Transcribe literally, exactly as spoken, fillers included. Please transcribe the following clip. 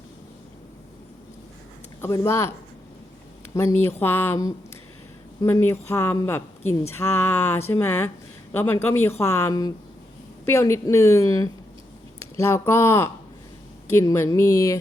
เอาเป็นว่า มันมีความ มันมีความแบบกลิ่นชาใช่ไหมแล้วมันก็มีความ เปรี้ยวนิดนึง แล้วก็ กลิ่นเหมือนมี